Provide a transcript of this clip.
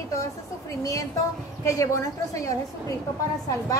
Y todo ese sufrimiento que llevó nuestro Señor Jesucristo para salvar.